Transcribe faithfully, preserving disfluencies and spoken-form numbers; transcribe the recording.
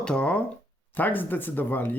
To tak zdecydowali.